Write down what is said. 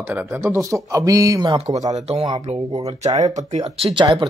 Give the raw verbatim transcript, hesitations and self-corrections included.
रहते हैं। तो दोस्तों अभी मैं आपको बता देता हूँ, आप लोगों को अगर चाय पत्ती अच्छी चाय।